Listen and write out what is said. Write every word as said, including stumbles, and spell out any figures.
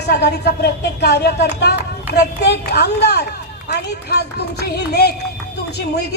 आघाडीचा प्रत्येक कार्यकर्ता, प्रत्येक आमदार आणि खास तुमची ही लेक, तुमची मुलगी.